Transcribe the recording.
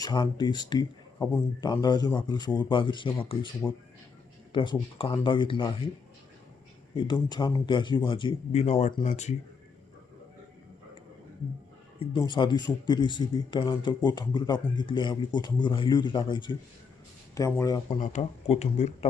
छान टेस्टी. आपण तांदळाच्या भाकरीसोबत, बाजरीच्या भाकरीसोबत, त्यासोबत कांदा घेतला आहे. एकदम छान होते अशी भाजी बिना वाटणाची, एकदम साधी सोपी रेसिपी. त्यानंतर कोथिंबीर टाकून घेतली आहे. आपली कोथिंबीर राहिली होती टाकायची, त्यामुळे आपण आता कोथिंबीर.